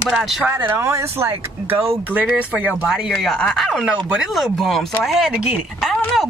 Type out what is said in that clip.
But I tried it on. It's like gold glitters for your body or your eye. I don't know, but it looked bomb, so I had to get it. I don't know,